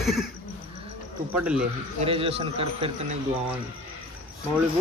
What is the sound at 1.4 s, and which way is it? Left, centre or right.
Speech, centre.